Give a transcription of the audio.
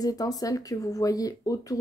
Les étincelles que vous voyez autour